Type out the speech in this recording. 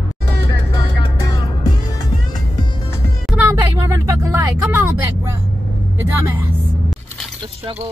Come on back. You want to run the fucking light? Come on back, bruh. The dumbass. The struggle.